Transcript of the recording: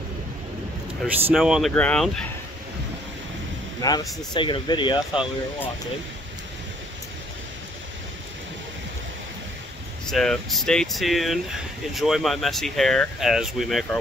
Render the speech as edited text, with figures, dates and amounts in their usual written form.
There's snow on the ground. Madison's taking a video. I thought we were walking. So stay tuned, enjoy my messy hair as we make our